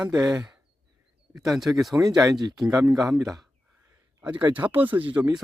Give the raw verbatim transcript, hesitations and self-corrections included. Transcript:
한데 일단 저게 성인지 아닌지 긴가민가 합니다. 아직까지 잡버섯이 좀 있어.